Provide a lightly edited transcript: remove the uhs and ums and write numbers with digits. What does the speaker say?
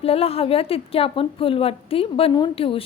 आपल्याला हव्या तितक्या आपण फुलवाती बनवून ठेवू.